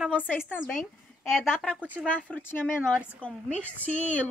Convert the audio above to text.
Para vocês também, dá para cultivar frutinhas menores como mirtilo,